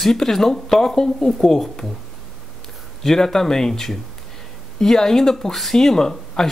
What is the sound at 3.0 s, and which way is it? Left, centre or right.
Speech, centre.